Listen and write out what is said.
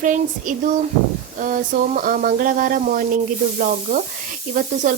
Friends, ಇದು ಮಂಗಳವಾರ morning ಇದು ವ್ಲಾಗ್. ಇವತ್ತು ಸ್ವಲ್ಪ.